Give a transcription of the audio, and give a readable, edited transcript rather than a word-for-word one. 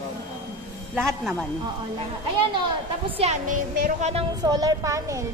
Lahat naman. Oo, lahat. Ayan o, tapos yan, meron ka ng solar panel.